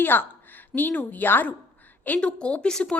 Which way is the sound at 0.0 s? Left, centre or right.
Left.